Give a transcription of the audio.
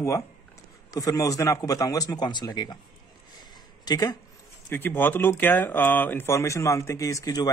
हुआ तो फिर मैं उस दिन आपको बताऊंगा इसमें कौन सा लगेगा, ठीक है। क्योंकि बहुत लोग क्या है इंफॉर्मेशन मांगते हैं कि इसकी जो।